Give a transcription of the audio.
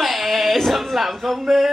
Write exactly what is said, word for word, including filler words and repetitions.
Mẹ sao làm không nên.